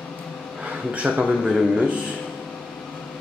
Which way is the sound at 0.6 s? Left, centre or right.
Right.